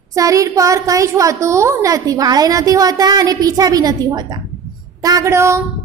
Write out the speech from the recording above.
શરીર પર કંઈ જ હોતું નથી, વાળે નથી હોતા અને પીછા બી નથી હોતા. કાગડો.